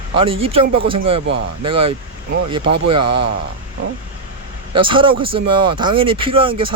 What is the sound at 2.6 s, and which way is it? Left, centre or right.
Speech, right.